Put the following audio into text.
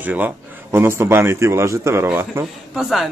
Odnosno Bane i ti ulažete, verovatno. Pa zajedno.